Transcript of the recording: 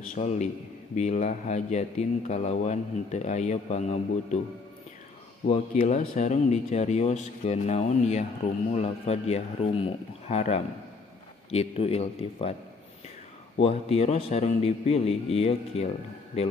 Sholli bila hajatin kalawan henteu aya pangabutuh. Wakila sareng dicarioskeun naon yahrumu lafad yahrumu haram itu iltifat. Wahtira sareng dipilih ieu kil lil.